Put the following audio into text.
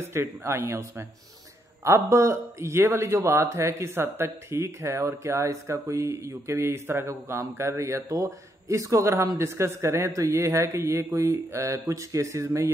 State आई हैं उसमें। अब ये वाली जो बात है किस हद तक ठीक है और क्या इसका कोई यूकेवीआई इस तरह का कोई काम कर रही है, तो इसको अगर हम डिस्कस करें तो ये है कि ये कोई कुछ केसेस में ये।